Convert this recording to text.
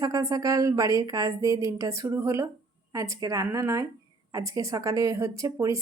সকাল সকাল বাড়ির কাজ দিয়ে দিনটা শুরু হলো। আজকে রান্না নয়, আজকে সকালে হচ্ছে।